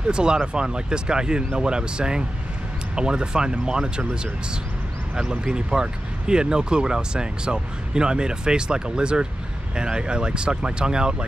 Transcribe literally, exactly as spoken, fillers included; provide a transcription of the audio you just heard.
It's a lot of fun. Like this guy, he didn't know what I was saying. I wanted to find the monitor lizards at Lumpini Park. He had no clue what I was saying. So, you know, I made a face like a lizard and I, I like stuck my tongue out like.